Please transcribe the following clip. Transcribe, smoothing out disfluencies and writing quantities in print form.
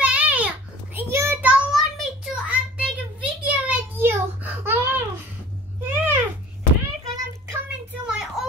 You don't want me to take a video with you. Oh, I'm gonna come into my own.